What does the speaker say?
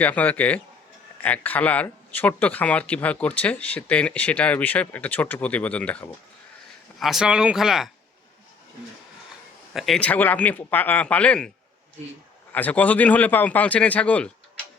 আপনাদেরকে এক খালার ছোট্ট খামার কিভাবে করছে সেটার বিষয়ে একটা ছোট্ট প্রতিবেদন দেখাবো। আসসালামু আলাইকুম খালা, এই ছাগল আপনি পালেন? জি। আচ্ছা, কতদিন হলে পালছেন এই ছাগল?